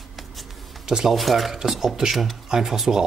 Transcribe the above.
das Laufwerk, das optische, einfach so raus.